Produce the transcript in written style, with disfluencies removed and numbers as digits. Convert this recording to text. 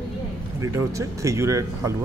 এটা হচ্ছে খেজুরের হালুয়া।